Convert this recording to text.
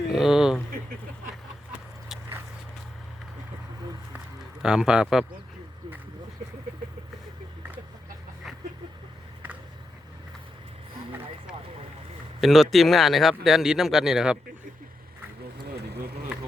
เออ ตามภาพครับ เป็นรถทีมงานนะครับแดนดินน้ำกันนี่แหละครับ